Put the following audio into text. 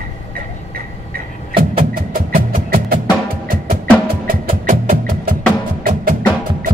(no speech)